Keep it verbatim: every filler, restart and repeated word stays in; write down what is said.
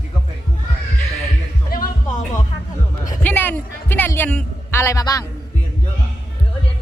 นี่ก็เป็นกู้ภัยแต่เรียนจบ เรียกว่าหมอหมอข้างถนน พี่แนนพี่แนนเรียนอะไรมาบ้าง เรียนเยอะอะ เออเรียน